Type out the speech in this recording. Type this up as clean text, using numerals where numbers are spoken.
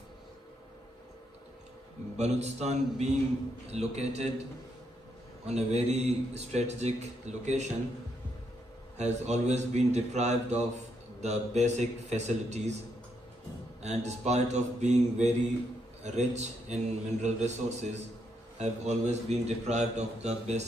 Balochistan being located on a very strategic location has always been deprived of the basic facilities, and despite of being very rich in mineral resources, have always been deprived of the basic.